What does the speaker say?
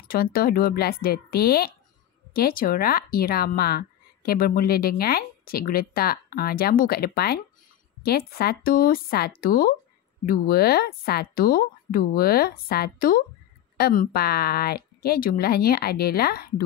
Contoh 12 detik. Okey, corak irama. Okey, bermula dengan cikgu letak jambu kat depan. Okey, 1, 1, 2, 1, 2, 1, 4. Okey, jumlahnya adalah